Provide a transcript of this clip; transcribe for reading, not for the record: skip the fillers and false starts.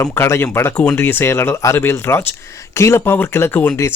கடையம் வடக்கு ஒன்றிய செயலாளர் அருவேல் ராஜ், கீழப்பாவூர் கிழக்கு ஒன்றிய